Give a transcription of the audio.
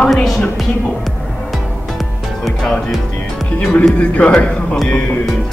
Combination of people. That's what college is, dude. Can you believe this guy? Dude.